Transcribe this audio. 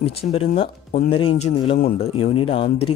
മിച്ചം വരുന്ന 1.5 ഇഞ്ച് നീളം കൊണ്ട് യോനിയുടെ ആന്തരിക